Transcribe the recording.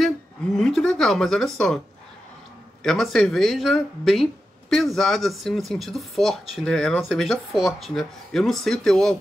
Muito legal, mas olha só. É uma cerveja bem pesada, assim, no sentido forte, né? É uma cerveja forte, né? Eu não sei o teor.